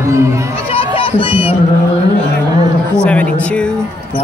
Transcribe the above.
72.